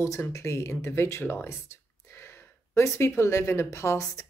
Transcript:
Importantly individualized. Most people live in a past